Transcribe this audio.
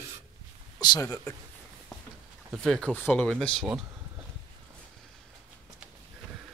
So that the vehicle following this one.